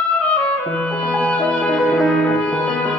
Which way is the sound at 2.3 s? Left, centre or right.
Centre.